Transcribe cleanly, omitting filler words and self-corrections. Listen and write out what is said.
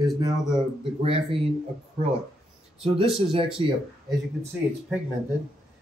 Is now the graphene acrylic. So this is actually, as you can see, it's pigmented.